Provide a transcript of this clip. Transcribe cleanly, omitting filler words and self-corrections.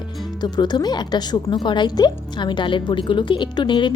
তো প্রথমে একটা শুকনো কড়াইতে আমি ডালের বড়িগুলোকে একটু নেড়ে।